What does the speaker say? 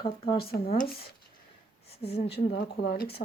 Katlarsanız sizin için daha kolaylık sağlar.